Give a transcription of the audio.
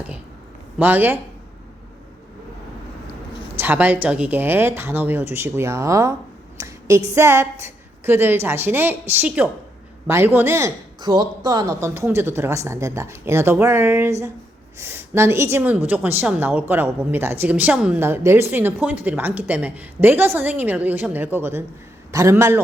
뭐하게? 자발적이게. 단어 외워주시고요. Except 그들 자신의 식욕 말고는 그 어떠한 어떤 통제도 들어가서는 안 된다. In other words, 나는 이 지문 무조건 시험 나올 거라고 봅니다. 지금 시험 낼 수 있는 포인트들이 많기 때문에 내가 선생님이라도 이거 시험 낼 거거든. 다른 말로.